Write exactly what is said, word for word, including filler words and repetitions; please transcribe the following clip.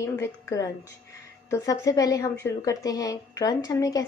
With crunch. तो सबसे पहले हम शुरू करते हैं क्रंच हमने कैसे।